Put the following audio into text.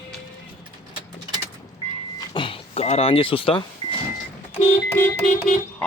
Car on చేసి చూస్తా.